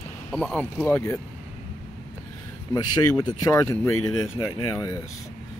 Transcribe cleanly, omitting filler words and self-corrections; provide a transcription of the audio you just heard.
I'm gonna unplug it. I'm gonna show you what the charging rate it is right now is.